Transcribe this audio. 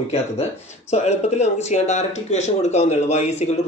ചോദിക്കാത്തത്. So എളുപ്പത്തിൽ നമുക്ക് ചെയ്യാൻ ഡയറക്റ്റ് ഇക്വേഷൻ കൊടുക്കാവുന്നേ ഉള്ളൂ. Y is equal to.